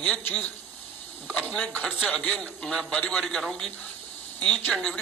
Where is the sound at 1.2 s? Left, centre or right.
Left.